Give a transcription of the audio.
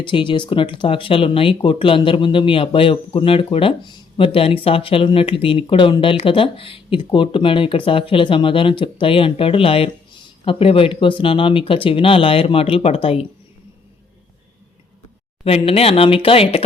చేయి చేసుకున్నట్లు సాక్ష్యాలు ఉన్నాయి. కోర్టులో అందరి ముందు మీ అబ్బాయి ఒప్పుకున్నాడు కూడా. మరి దానికి సాక్ష్యాలు ఉన్నట్లు దీనికి కూడా ఉండాలి కదా. ఇది కోర్టు మేడం, ఇక్కడ సాక్ష్యాల సమాధానం చెప్తాయి అంటాడు లాయర్. అప్పుడే బయటకు వస్తున్న అనామిక చెవిన ఆ లాయర్ మాటలు పడతాయి. వెంటనే అనామిక.